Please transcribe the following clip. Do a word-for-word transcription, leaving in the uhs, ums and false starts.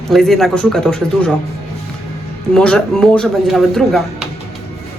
Ale jest jedna koszulka, to już jest dużo. Może, może będzie nawet druga.